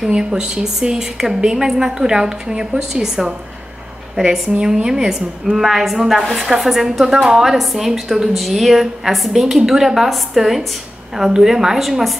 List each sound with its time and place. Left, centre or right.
0.1 s a woman's voice: centre